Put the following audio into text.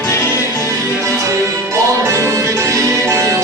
On.